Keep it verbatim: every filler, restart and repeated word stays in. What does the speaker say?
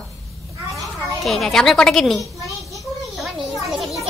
ঠিক আছে। আপনার কটা কিডনি? আমার নেই, বেঁচে দিয়েছি।